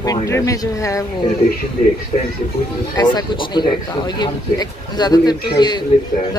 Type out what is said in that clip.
Winter में जो है वो ऐसा कुछ नहीं होता और ये ज़्यादातर तो ये।